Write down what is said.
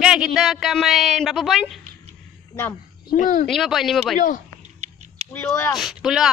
Okay, kita akan main berapa poin? 6. 5. 5 poin, 5 poin. 10. 10 lah. 10 lah.